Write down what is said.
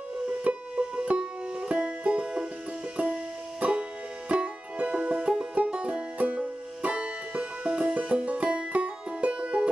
(no speech)